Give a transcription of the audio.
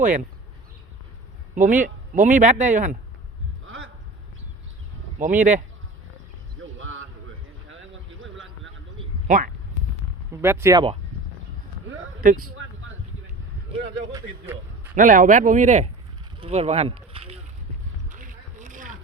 บ่เห็น บ่มีแบตได้อยู่หั่น บ่มีเด้ ห่วย แบตเสียบ่ ถึก นั่นแหละ เอาแบตบ่มีเด้ เปิดว่าหั่น